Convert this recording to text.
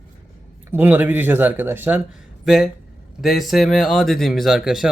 Bunları bileceğiz arkadaşlar. Ve DSMA dediğimiz arkadaşlar.